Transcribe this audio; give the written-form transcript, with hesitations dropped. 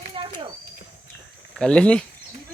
कर लेनी।